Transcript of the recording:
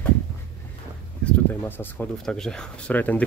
Jest tutaj masa schodów, także wczoraj tędy